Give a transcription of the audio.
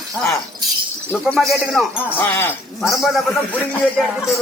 நுட்பமா கேட்டுக்கணும். வரும்போது அப்பதான் புடுங்கி வச்சு எடுத்துட்டு.